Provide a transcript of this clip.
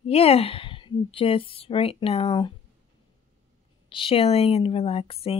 Yeah, just right now, chilling and relaxing.